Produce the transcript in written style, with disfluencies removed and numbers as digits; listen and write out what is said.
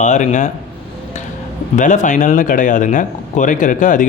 பாருங்கள். விலை ஃபைனல்னு கிடையாதுங்க, குறைக்கிறதுக்கு அதிக.